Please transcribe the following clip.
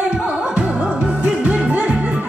모든.